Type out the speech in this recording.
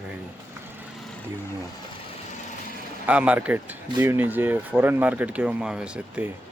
દીવનું આ માર્કેટ, દીવની જે ફોરેન માર્કેટ કહેવામાં આવે છે તે.